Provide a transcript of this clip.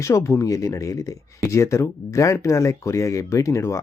ಯಶೋಭೂಮಿಯಲ್ಲಿ ನಡೆಯಲಿದೆ. ವಿಜೇತರು grand finale ಕೊರಿಯಾಗೆ ಭೇಟಿ ನೀಡುವ.